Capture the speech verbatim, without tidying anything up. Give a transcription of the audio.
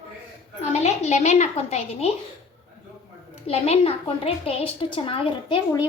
ಆಮೇಲೆ ಲೆಮನ್ ಹಾಕ್ಕೊತಾ ಇದ್ದೀನಿ. ಲೆಮನ್ ಹಾಕ್ಕೊಂಡ್ರೆ ಟೇಸ್ಟ್ ಚೆನ್ನಾಗಿರುತ್ತೆ, ಹುಳಿ.